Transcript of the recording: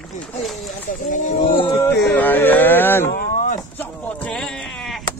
Lumayan.